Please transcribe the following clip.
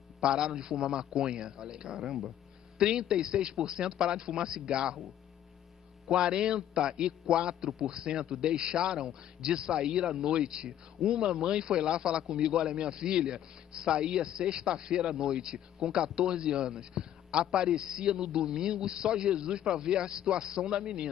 Pararam de fumar maconha. Olha aí. Caramba. 36% pararam de fumar cigarro. 44% deixaram de sair à noite. Uma mãe foi lá falar comigo: olha, minha filha saía sexta-feira à noite, com 14 anos. Aparecia no domingo só Jesus para ver a situação da menina.